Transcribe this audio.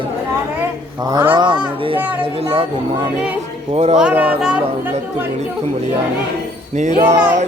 ஆரா அமுதே அளவில்லா பெம்மானே, போராதாருள்ள உள்ளத்தில் ஒலிக்கும் ஒளியானே, நீராய்.